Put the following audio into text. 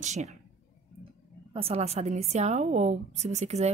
Faça a laçada inicial, ou se você quiser,